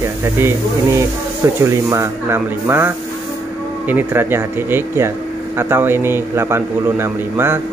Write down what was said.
Ya, jadi ini 7565, ini dratnya HDX ya, atau ini 8065.